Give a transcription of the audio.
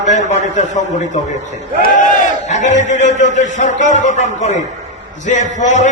বাড়িতে সংগঠিত হয়েছে। 11 জুলাই যদি সরকার গঠন করে যে পরে।